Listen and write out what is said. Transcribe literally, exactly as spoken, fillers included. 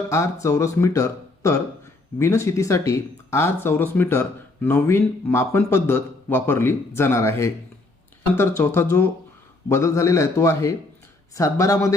R चौरस metre, तर बिनशेतीसाठी R चौरस मीटर नवीन मापन पद्धत वापरली जाणार आहे. नंतर चौथा जो बदल झालेला आहे तो आहे सातबारामध्ये.